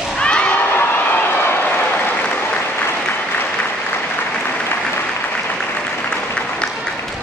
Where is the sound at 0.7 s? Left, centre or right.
Left.